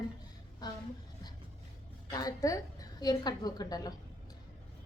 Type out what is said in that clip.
താഴത്ത് ഈ ഒരു കട്ട് വർക്ക് ഉണ്ടല്ലോ.